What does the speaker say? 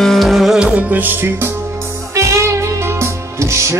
Pešti. Duše.